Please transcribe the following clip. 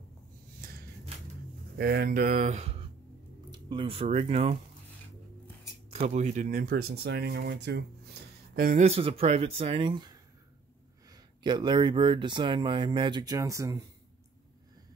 And Lou Ferrigno. A couple he did an in-person signing I went to. And then this was a private signing. Got Larry Bird to sign my Magic Johnson.